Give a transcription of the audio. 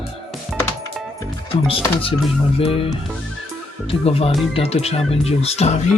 Tą spację byśmy by tego wali, datę trzeba będzie ustawić.